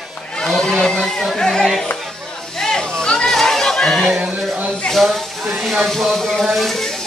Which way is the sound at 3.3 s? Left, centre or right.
Centre.